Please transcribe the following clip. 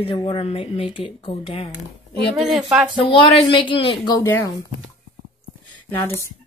The water make it go down. Yep, 1 minute 5 seconds. The water is making it go down. Now just.